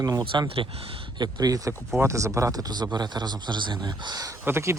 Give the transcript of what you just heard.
Центрі. Як приїдете купувати, забирати, то заберете разом з резиною. Отакий.